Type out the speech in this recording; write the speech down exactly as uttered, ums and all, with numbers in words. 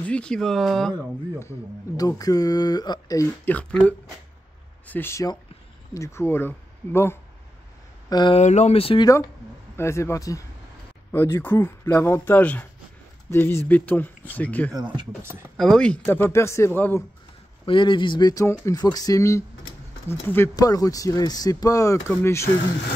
Enduit qui va. Ouais, l'enduit, après. On... Donc, euh... ah, il repleut. C'est chiant. Du coup, voilà. Bon. Euh, là, on met celui-là. Allez, c'est parti. Bah, du coup, l'avantage des vis béton, c'est que... Ah non, je peux percer. Ah bah oui, t'as pas percé, bravo. Vous voyez les vis béton, une fois que c'est mis, vous pouvez pas le retirer. C'est pas comme les chevilles.